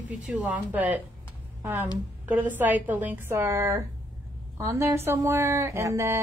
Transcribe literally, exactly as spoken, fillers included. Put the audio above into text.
You too long, but um, go to the site. The links are on there somewhere, and then.